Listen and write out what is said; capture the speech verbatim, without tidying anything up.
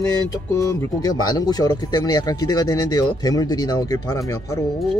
조금 물고기가 많은 곳이 얼었기 때문에 약간 기대가 되는데요. 대물들이 나오길 바라며 바로.